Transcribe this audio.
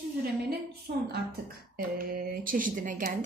Üremenin son artık çeşidine geldik.